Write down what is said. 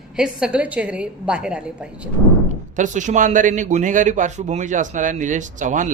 हे सगळे चेहरे बाहेर आले पाहिजे. तर सुषमा अंधारे यांनी गुन्हेगारी पार्श्वभूमीच्या असणाऱ्या निलेश चव्हाणला.